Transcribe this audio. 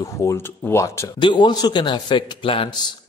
To hold water. They also can affect plants.